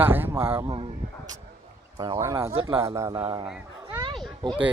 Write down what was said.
Mà phải nói là rất là ok.